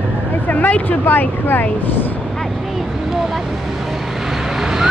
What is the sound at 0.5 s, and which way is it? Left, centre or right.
Speech, left.